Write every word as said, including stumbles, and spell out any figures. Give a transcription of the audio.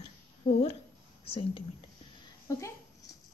Four centimeter. Okay.